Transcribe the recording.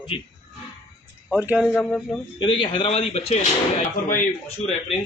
जी। और क्या निज़ाम है अपने? ये देखिए हैदराबादी बच्चे हैं, जाफर भाई मशहूर है प्रिंस।